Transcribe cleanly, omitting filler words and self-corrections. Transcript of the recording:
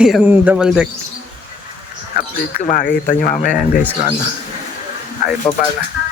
Yung double deck. Update ko, makikita nyo mamaya yan guys kung ano. Ay, baba na.